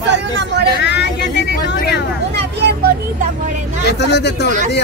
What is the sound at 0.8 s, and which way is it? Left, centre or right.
Speech, left.